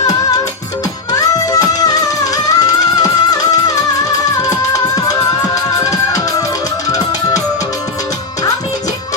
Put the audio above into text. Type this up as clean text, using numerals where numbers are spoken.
আমি।